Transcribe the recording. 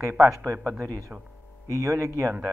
Kaip aš tuoj padarysiu. Ее легенда.